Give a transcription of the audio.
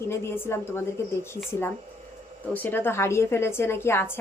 কিনে দিয়েছিলাম, তোমাদেরকে দেখিয়েছিলাম, তো সেটা তো হারিয়ে ফেলেছে নাকি আছে।